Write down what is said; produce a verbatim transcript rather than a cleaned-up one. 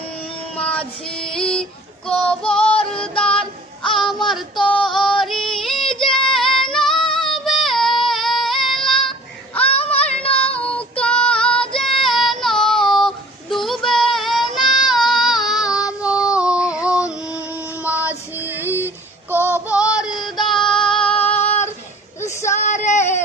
মাঝি কবরদার, আমার তরি যেন বেলা, আমার নৌকা যেন ডুবে না। মন মাঝি কবরদার সারে।